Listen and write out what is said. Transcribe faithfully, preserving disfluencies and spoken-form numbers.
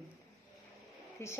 Thì.